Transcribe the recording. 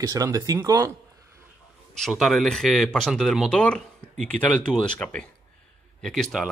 Que serán de 5, soltar el eje pasante del motor y quitar el tubo de escape. Y aquí está.